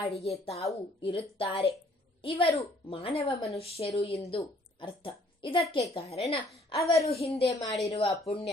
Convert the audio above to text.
ಪಾಡಿಗೆ ತಾವು ಇರುತ್ತಾರೆ. ಇವರು ಮಾನವ ಮನುಷ್ಯರು ಎಂದು ಅರ್ಥ. ಇದಕ್ಕೆ ಕಾರಣ ಅವರು ಹಿಂದೆ ಮಾಡಿರುವ ಪುಣ್ಯ.